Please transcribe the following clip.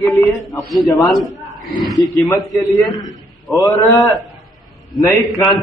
के लिए, अपनी जबान की कीमत के लिए और नई क्रांति।